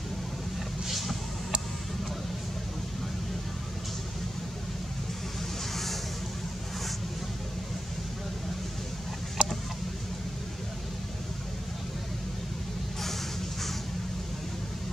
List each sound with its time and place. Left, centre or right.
0.8 s vehicle: centre
9.4 s chicken: right